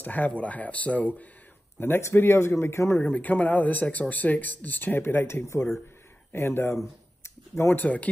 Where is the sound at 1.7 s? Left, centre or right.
Left.